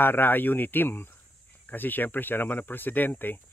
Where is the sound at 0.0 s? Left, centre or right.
Left.